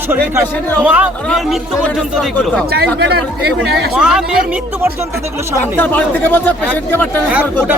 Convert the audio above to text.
শরীর খারাপ, মা মেয়ের মৃত্যু পর্যন্ত দেখলো, মা মেয়ের মৃত্যু পর্যন্ত দেখলো সামনে। ডাক্তার বাড়ি থেকে বলছে পেশেন্টকে আবার ট্রান্সফার করতে।